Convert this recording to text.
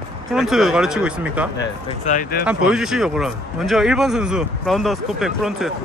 Front 가르치고 있습니까? 네, backside. 한번 보여주시죠 그럼. 먼저 1번 선수 roundhouse cutback front.